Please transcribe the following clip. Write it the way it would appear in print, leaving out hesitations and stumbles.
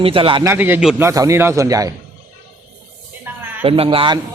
มีตลาดนัดที่จะหยุดเนาะแถวนี้เนาะส่วนใหญ่ เป็นบางร้าน เป็นบางร้าน